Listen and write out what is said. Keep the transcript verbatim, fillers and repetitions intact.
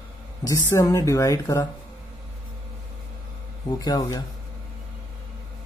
जिससे हमने डिवाइड करा वो क्या हो गया?